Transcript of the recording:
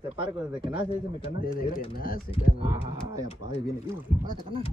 Este pargo desde que nace, dice mi canal. Desde que nace, carnal. Ay, apá, viene vivo. Párate, carnal.